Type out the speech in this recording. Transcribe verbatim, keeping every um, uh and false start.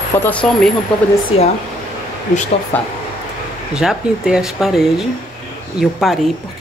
Falta só mesmo providenciar o estofado. Já pintei as paredes e eu parei porque